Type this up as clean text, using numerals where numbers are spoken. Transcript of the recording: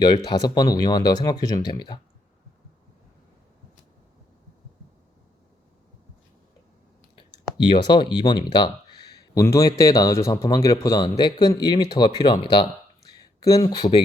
15번을 운영한다고 생각해주면 됩니다. 이어서 2번입니다. 운동회 때 나눠줄 상품 한 개를 포장하는데 끈 1m가 필요합니다. 끈 900.